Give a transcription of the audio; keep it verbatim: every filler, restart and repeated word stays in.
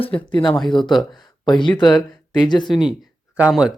व्यक्तींना माहीत होतं. पहिली तर तेजस्विनी कामत.